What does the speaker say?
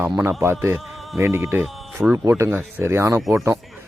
அம்மனை பார்த்து வேண்டிக்கிட்டு ஃபுல் கூட்டங்க, சரியான கூட்டம்.